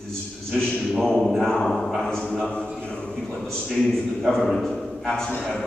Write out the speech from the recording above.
His position in Rome now rising up, people had disdain for the government, absolute.